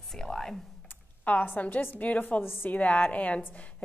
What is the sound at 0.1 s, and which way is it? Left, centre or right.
Computer keyboard, centre.